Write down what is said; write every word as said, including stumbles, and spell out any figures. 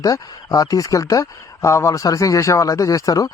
అయితే ఆ, తీసుకెళ్తే ఆ, వాళ్ళు సర్వీసింగ్ చేసే వాళ్ళు అయితే చేస్తారు.